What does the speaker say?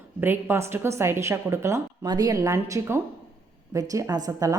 பிரேக்ஃபாஸ்ட்டுக்கும் சைடிஷ்ஷாக கொடுக்கலாம். மதிய லஞ்சுக்கும் வச்சு அசத்தலாம்.